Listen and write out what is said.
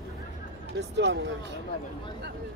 Laisse-toi, à mon avis.